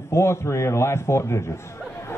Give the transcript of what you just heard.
43 are the last four digits.